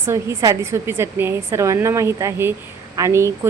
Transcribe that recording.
ही साधी सोपी चटणी आहे, सर्वांना माहीत आहे आणि.